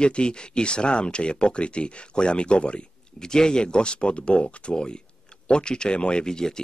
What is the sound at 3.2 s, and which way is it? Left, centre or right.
Speech, left.